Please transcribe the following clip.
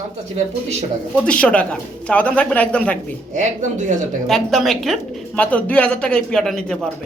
দাম চাচ্ছি ভাই 2500 টাকা। 2500 টাকা চাওয়া দাম থাকবে না, একদম থাকবে? একদম 2000 টাকা ভাই। একদম এক রেট, মাত্র 2000 টাকা এই পেয়ারটা নিতে পারবে।